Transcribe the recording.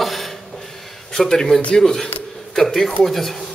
Что-то ремонтируют, коты ходят.